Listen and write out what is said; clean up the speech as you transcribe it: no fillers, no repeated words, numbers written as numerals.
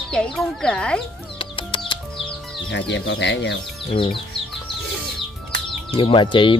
Chị con kể. Hai chị em thỏ thẻ nhau. Ừ. Nhưng mà chị.